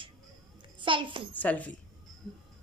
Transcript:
Selfie. Selfie.